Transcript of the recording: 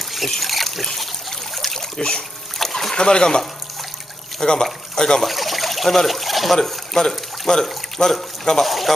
よしよしよし。はい、丸ガンバ。はい、ガンバ。はい、ガンバ。はい、丸、丸、丸、丸、丸、ガンバ。ガン。